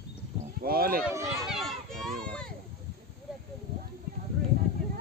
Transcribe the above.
Ball आहे. अरे वा.